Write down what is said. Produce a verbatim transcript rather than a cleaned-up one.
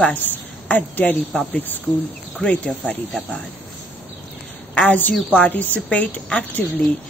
Us at Delhi Public School, Greater Faridabad. As you participate actively